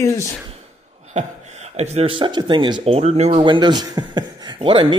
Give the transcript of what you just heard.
If there's such a thing as older, newer windows, what I mean